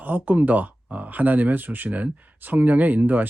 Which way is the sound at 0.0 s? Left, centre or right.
Right.